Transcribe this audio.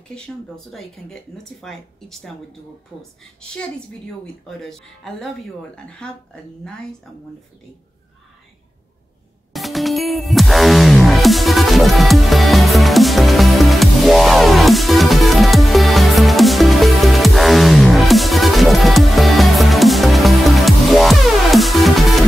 Notification bell so that you can get notified each time we do a post. Share this video with others. I love you all and have a nice and wonderful day. Bye.